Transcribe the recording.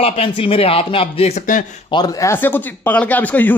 Pencil मेरे हाथ में आप देख सकते हैं, और ऐसे कुछ पकड़ के आप इसको यूज।